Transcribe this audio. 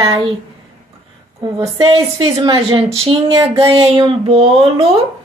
Aí com vocês, fiz uma jantinha, ganhei um bolo.